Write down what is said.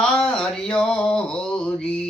ધાર્યો જી.